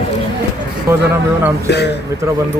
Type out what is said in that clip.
सर्वजण मिळून आमचे मित्रबंधू.